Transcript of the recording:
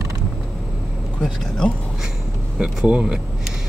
Quoi est-ce qu'elle a? Pas, mais.